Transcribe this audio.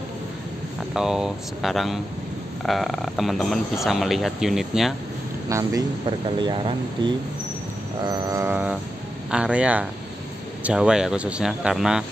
Atau sekarang teman-teman bisa melihat unitnya nanti berkeliaran di area Jawa ya khususnya, karena